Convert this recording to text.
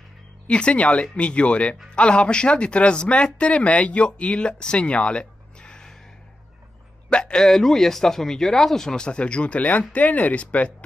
Il segnale migliore, ha la capacità di trasmettere meglio il segnale. Beh, lui è stato migliorato, sono state aggiunte le antenne rispetto